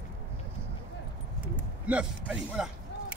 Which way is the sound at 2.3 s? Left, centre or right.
Centre.